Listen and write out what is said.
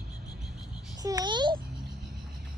Three.